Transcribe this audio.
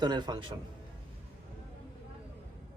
Function.